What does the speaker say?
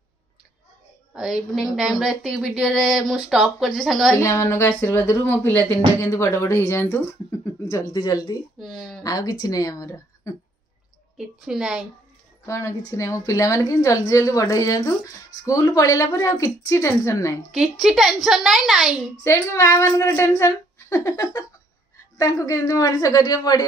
ଆଉ ଇଭିନିଂ ଟାଇମ୍ର ଏତିକି ଭିଡ଼ିଓରେ ମୁଁ ଷ୍ଟପ୍ କରୁଛି ସାଙ୍ଗମାନେ। ପିଲାମାନଙ୍କ ଆଶୀର୍ବାଦରୁ ମୋ ପିଲା ତିନିଟା କେମିତି ବଡ଼ ବଡ଼ ହେଇଯାଆନ୍ତୁ ଜଲ୍ଦି ଜଲ୍ଦି। ଆଉ କିଛି ନାହିଁ ଆମର। କିଛି ନାହିଁ। କ'ଣ କିଛି ନାହିଁ? ମୋ ପିଲାମାନେ କେମିତି ଜଲ୍ଦି ଜଲ୍ଦି ବଡ଼ ହେଇଯାଆନ୍ତୁ। ସ୍କୁଲ ପଳେଇଲା ପରେ ଆଉ କିଛି ଟେନସନ୍ ନାହିଁ। କିଛି ଟେନସନ୍ ନାହିଁ। ନାଇଁ। ସେଇଠି ମା ମାନଙ୍କର ଟେନସନ୍, ତାଙ୍କୁ କେମିତି ମଣିଷ କରିବେ, ପଢିବେ।